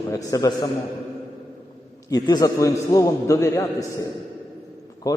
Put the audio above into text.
Як себе самого. І ти за Твоїм словом довіряти силі.